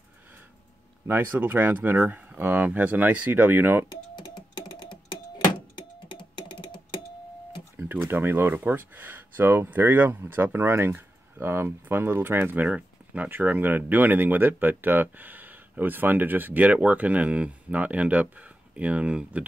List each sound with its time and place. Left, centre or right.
1.0 s speech: right
4.1 s a sound: left
5.8 s computer keyboard: left
7.7 s speech: right